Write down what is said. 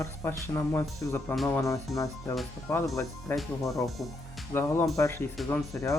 Спадщина монстрів запланована на 17 листопада 2023 року. Загалом перший сезон серіалу.